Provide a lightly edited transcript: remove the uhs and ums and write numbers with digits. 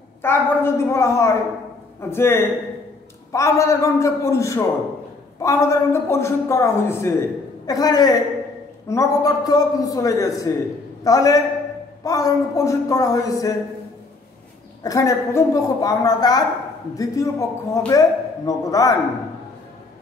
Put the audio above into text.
তারপরে যদি বলা হয় যে পাওনাদারগণকে পরিশোধ, পাওনাদারগণকে পরিশোধ করা হয়েছে, এখানে নগদ অর্থ কিন্তু চলে গেছে, তাহলে পাওনাদারগণকে পরিশোধ করা হয়েছে, এখানে প্রথম পক্ষ পাওনাদার, দ্বিতীয় পক্ষ হবে নগদান।